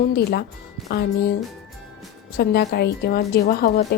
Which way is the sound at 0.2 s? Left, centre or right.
Left.